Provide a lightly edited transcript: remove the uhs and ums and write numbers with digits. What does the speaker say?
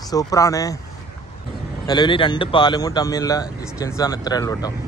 സൂപ്പറാണ്. നിലവിൽ രണ്ട് പാലം കൂടി തമ്മിലുള്ള ഡിസ്റ്റൻസാണ് ഇത്രയേ ഉള്ളൂ കേട്ടോ.